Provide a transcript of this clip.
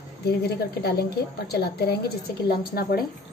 धीरे धीरे करके डालेंगे और चलाते रहेंगे जिससे कि लम्स ना पड़े।